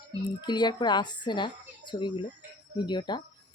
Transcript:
Clear করে আসছে না ছবিগুলো, ভিডিওটা।